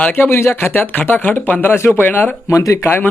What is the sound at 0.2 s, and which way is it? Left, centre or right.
Speech, left.